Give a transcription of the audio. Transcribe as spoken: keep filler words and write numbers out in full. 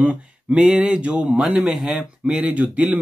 मेरे जो मन में है, मेरे जो दिल।